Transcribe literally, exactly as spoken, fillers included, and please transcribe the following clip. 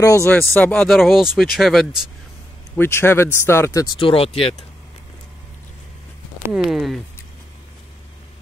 Also has some other holes which haven't which haven't started to rot yet. Hmm.